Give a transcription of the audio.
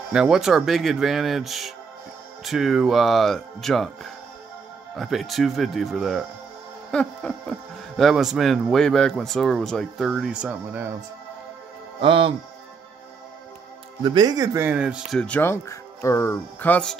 Now, what's our big advantage to junk? I paid $2.50 for that. That must have been way back when silver was like 30 something an ounce. The big advantage to junk or cuts.